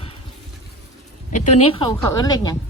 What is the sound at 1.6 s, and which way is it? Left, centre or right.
Speech, centre.